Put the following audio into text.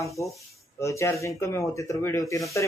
सांगतो, चार्जिंग कमी होते तर व्हिडिओ तिनं तरी.